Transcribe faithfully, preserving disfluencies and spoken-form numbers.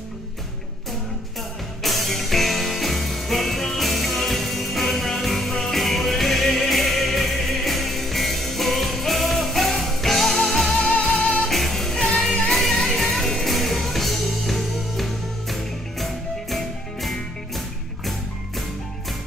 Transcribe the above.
Run, run, run, run, run, run away. Oh, oh, oh, oh. Hey, hey, hey, hey.